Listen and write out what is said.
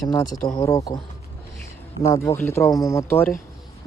17-го року на 2-літровому моторі.